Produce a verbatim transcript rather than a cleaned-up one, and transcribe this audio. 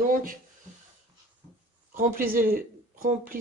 Donc, remplissez, remplissez.